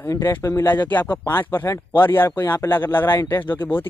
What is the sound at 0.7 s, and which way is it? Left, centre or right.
Speech, left.